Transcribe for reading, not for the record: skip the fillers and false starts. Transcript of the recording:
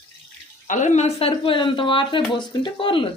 అలాగే మనకు సరిపోయినంత వాటరే పోసుకుంటే కూరలు.